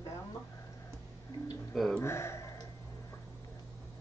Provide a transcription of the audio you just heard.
Them. Them.